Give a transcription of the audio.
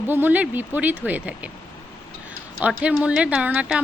দ্রব্যমূল্যের বিপরীত হয়ে থাকে। অর্থের মূল্যের ধারণাটা।